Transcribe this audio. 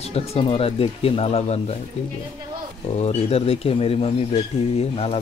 Construction हो रहा है, देखिए नाला बन रहा है, ठीक है। और इधर देखिए मेरी मम्मी बैठी हुई है नाला।